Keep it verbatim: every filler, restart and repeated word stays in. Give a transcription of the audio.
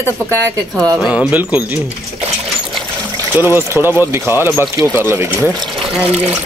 तो पका के खवावे। हाँ, बिल्कुल जी। चलो, बस थोड़ा बहुत दिखा ले, बाकी वो कर लवेगी है। हाँ जी।